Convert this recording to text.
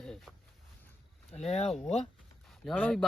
એટલે હો. લડો.